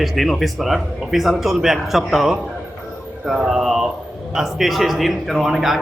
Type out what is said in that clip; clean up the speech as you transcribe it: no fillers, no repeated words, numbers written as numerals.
শেষ দিন অফিস করার। অফিস আরও চলবে এক সপ্তাহ। তা আজকে শেষ দিন, কারণ অনেক আগে।